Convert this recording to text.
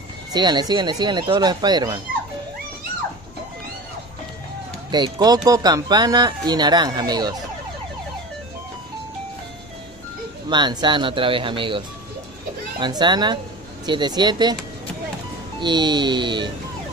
Síganle, síganle, síganle todos los Spider-Man. Ok, coco, campana y naranja, amigos. Manzana otra vez, amigos. Manzana, 7-7. Y...